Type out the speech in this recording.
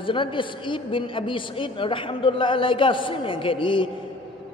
ဟဇရတ်ဆအီဒ်ဘင်အဘီဆအီဒ် ရဟမတုလ္လာဟ်အလိုင်က ဆင့်မြန်းခဲ့သည်။